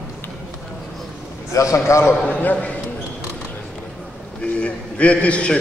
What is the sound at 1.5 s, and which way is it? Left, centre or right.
Speech, left.